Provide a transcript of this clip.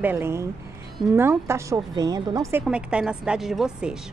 Belém. Não tá chovendo, não sei como é que tá aí na cidade de vocês.